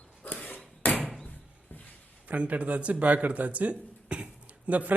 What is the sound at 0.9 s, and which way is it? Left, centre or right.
Door, centre.